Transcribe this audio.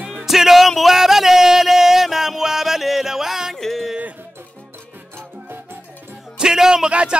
Tshilombo wa balele, mamu wa balela wanyi. Tshilombo katsha.